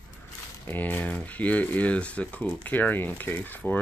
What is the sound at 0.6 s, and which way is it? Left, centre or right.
Speech, left.